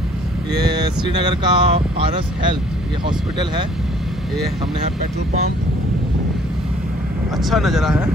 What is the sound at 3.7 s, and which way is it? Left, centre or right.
Vehicle, centre.